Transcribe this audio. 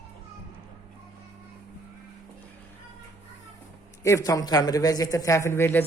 Ev tam təmiri vəziyyətdə təhvil veriləcək.